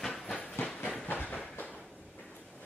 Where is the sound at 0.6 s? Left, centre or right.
Left.